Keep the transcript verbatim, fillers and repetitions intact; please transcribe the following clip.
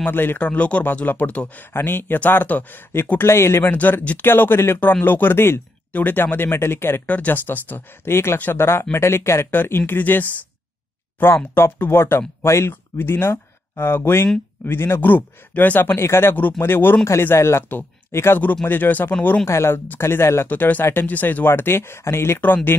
मधला इलेक्ट्रॉन लवकर बाजूला पडतो. आणि याचा अर्थ एक कुठलाही एलिमेंट जर जितक्या लवकर इलेक्ट्रॉन लवकर देईल, तेवढे त्यामध्ये मेटॅलिक कॅरेक्टर जास्त असतं. तर एक लक्षात धरा, metallic character increases from top to bottom while within a going within a group. ज्यावेळेस आपण एखाद्या ग्रुपमध्ये वरून खाली जायला लागतो, एकाच ग्रुपमध्ये ज्यावेळेस आपण वरून खायला खाली जायला लागतो, त्यावेळेस ॲटमची साईज वाढते आणि इलेक्ट्रॉन.